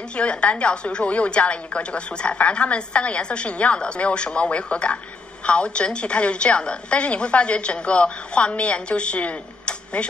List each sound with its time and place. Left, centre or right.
0.1 s a woman's voice: left